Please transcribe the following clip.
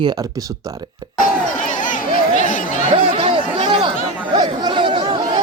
ಅರ್ಪಿಸುತ್ತಾರೆ.